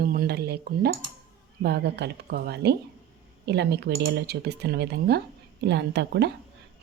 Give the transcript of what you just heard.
ఉండలు లేకుండా బాగా కలుపుకోవాలి. ఇలా మీకు వీడియోలో చూపిస్తున్న విధంగా ఇలా అంతా కూడా.